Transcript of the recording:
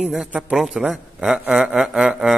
Né? Tá pronto, né?